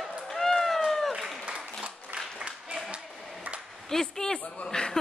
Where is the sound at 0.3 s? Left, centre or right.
Centre.